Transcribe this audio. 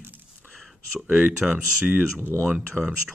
So A times C is 1 times